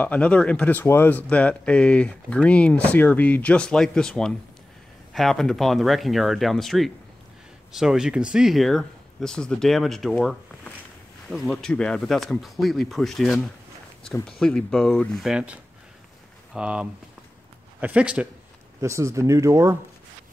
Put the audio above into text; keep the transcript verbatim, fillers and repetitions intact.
Another impetus was that a green C R V just like this one happened upon the wrecking yard down the street. So as you can see here, this is the damaged door. Doesn't look too bad, but that's completely pushed in. It's completely bowed and bent. Um, I fixed it. This is the new door.